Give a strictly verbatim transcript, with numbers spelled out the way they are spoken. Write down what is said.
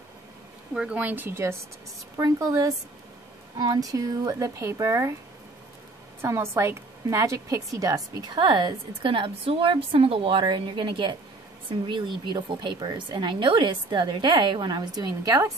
We're going to just sprinkle this onto the paper. It's almost like magic pixie dust because it's gonna absorb some of the water and you're gonna get some really beautiful papers. And I noticed the other day when I was doing the galaxy